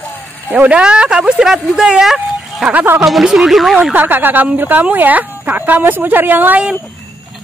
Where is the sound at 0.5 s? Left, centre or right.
Centre.